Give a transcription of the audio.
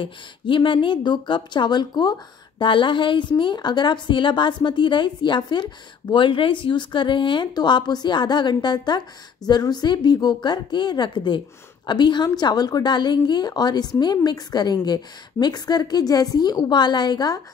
ये मैंने 2 कप चावल को डाला है इसमें। अगर आप सेला बासमती राइस या फिर boiled rice use कर रहे हैं तो आप उसे आधा घंटा तक ज़रूर से भिगो कर के रख दें। अभी हम चावल को डालेंगे और इसमें मिक्स करेंगे। मिक्स करके जैसे ही उबाल आएगा।